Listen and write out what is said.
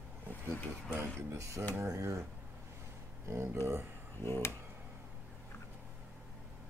Let's get this back in the center here, and we'll